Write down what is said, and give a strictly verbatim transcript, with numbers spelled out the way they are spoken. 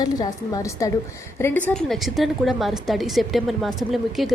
రాశిని మారుస్తాడు, రెండుసార్లు నక్షత్రాన్ని కూడా మారుస్తాడు. ఈ సెప్టెంబర్ మాసంలో ముఖ్య.